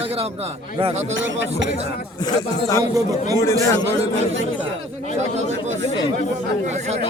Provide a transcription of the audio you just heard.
আপনার 7500 টাকা, 7500।